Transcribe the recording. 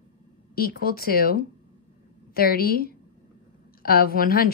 equal to 30 of 100.